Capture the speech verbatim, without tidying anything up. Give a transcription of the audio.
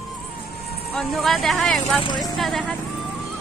অন্ধকার দেখায়, একবার পরিষ্কার দেখায়।